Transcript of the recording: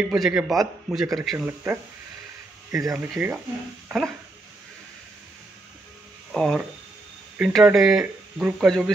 1 बजे के बाद मुझे करेक्शन लगता है, ये ध्यान रखिएगा, है ना। और इंट्राडे ग्रुप का जो भी।